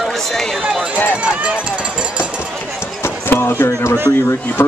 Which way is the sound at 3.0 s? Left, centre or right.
Left.